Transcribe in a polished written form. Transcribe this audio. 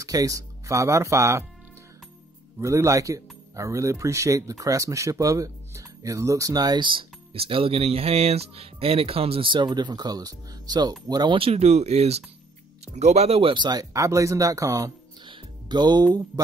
Case, 5 out of 5. Really like it. I really appreciate the craftsmanship of it. It looks nice. It's elegant in your hands, and it comes in several different colors. So what I want you to do is go by their website, i-blazn.com. Go